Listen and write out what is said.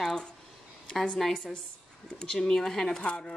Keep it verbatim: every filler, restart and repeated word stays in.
Out as nice as Jamila henna powder.